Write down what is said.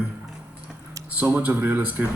So much of real estate.